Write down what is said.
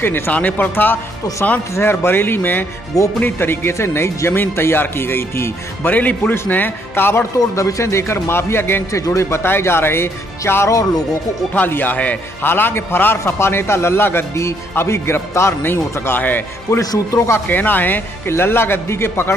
के निशाने पर था तो शांत शहर बरेली में गोपनीय तरीके से नई जमीन तैयार की गई थी। बरेली पुलिस ने ताबड़तोड़ दबिशें देकर माफिया गैंग से जुड़े बताए जा रहे चार और लोगों को उठा लिया है। हालांकि फरार सपा नेता लल्ला गद्दी अभी गिरफ्तार नहीं हो सका है। पुलिस सूत्रों का कहना है कि लल्ला गद्दी के पकड़।